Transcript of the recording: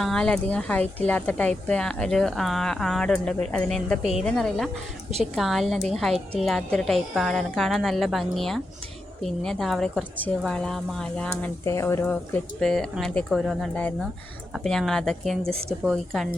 കാലധികം ഹൈറ്റില്ലാത്ത type ഒരു ആടുണ്ട്. അതിനെന്താ പേരെന്നറിയില്ല, പക്ഷെ കാലിനധികം ഹൈറ്റില്ലാത്തൊരു ടൈപ്പ് ആടാണ്. കാണാൻ നല്ല ഭംഗിയാണ്. പിന്നെ അതാ അവിടെ കുറച്ച് വള, മാല, അങ്ങനത്തെ ഓരോ ക്ലിപ്പ്, അങ്ങനത്തെയൊക്കെ ഓരോന്നുണ്ടായിരുന്നു. അപ്പോൾ ഞങ്ങളതൊക്കെ ജസ്റ്റ് പോയി കണ്ടു.